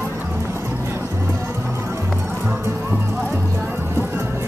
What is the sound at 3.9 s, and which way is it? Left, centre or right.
Music, right.